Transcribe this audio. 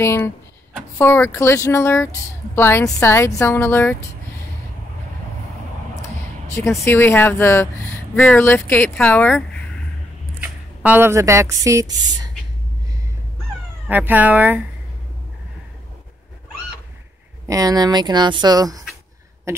Forward collision alert, blind side zone alert. As you can see, we have the rear liftgate power. All of the back seats are power. And then we can also